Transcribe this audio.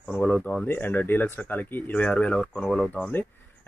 కొనుగోలు అవుతోంది. And deluxe రకాలకి 26,000 వరకు కొనుగోలు అవుతోంది.